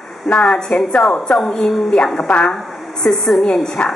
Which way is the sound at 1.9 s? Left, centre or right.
Left.